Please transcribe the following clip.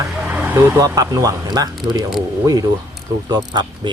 ดูตัวปรับหน่วงเห็นปะดูดิโอ้โหดูตัวปรับเบรก